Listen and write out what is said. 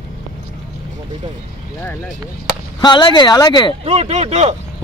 அழகு அழகு. 2 2 2.